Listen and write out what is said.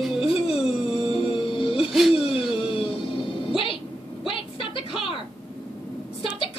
Wait! Wait! Stop the car! Stop the